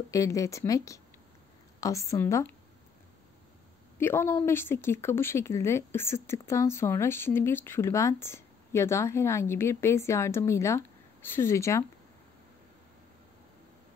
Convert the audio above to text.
Elde etmek aslında. Bir 10-15 dakika bu şekilde ısıttıktan sonra şimdi bir tülbent ya da herhangi bir bez yardımıyla süzeceğim.